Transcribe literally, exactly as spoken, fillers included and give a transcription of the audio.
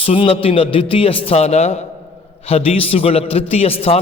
ಸುನ್ನತಿನ ದ್ವಿತೀಯ ಸ್ಥಾನ, ಹದೀಸುಗಳ ತೃತೀಯ ಸ್ಥಾನ.